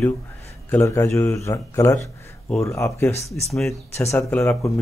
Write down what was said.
Blue colour का जो colour, और आपके इसमें 6-7 कलर आपको मिल।